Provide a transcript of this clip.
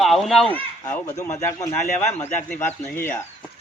આવું ના આવું. આવું બધું મજાકમાં ના લેવાય, મજાકની વાત નહીં આ.